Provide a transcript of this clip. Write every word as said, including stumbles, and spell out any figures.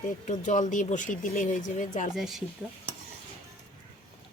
একটু জল দিয়ে বসিয়ে দিলেই হয়ে যাবে, জাল যায় সিদ্ধ।